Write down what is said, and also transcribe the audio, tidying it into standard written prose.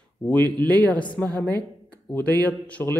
و layer اسمها MAC، وديت شغلتها.